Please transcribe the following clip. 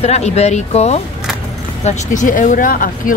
Iberico za 4 eura a kilo.